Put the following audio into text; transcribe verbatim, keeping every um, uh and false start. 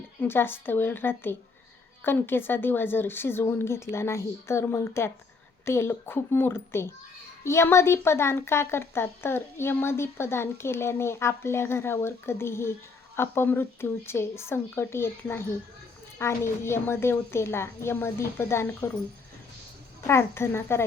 जास्त वेळ राहते. कणकेचा दिवा जर शिजवून घेतला नाही तर मग त्यात तेल खूप मुरते. यमदीपदान का करतात? तर यमदीपदान केल्याने आपल्या घरावर कधीही अपमृत्यूचे संकट येत नाही आणि यमदेवतेला यमदीपदान करून प्रार्थना करायची.